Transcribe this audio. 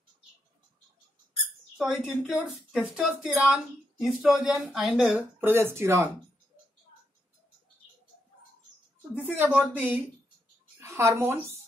So it includes testosterone, estrogen and progesterone. So this is about the hormones.